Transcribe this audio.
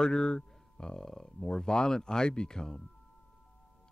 Harder, more violent I become.